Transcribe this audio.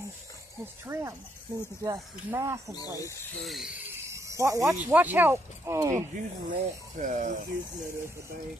His trim needs adjusted massively. Watch how. He's using that. He's using it as a base.